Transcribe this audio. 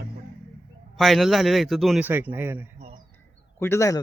Final झालेलं आहे इथं दोन्ही साईड नाही का नाही? कुठे झालं?